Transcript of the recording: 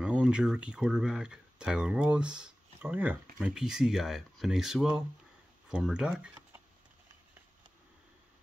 Ehlinger, rookie quarterback. Tylan Wallace. Oh yeah, my PC guy. Penei Sewell, former Duck.